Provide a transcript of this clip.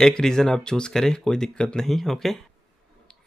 एक रीजन आप चूज़ करें, कोई दिक्कत नहीं, ओके।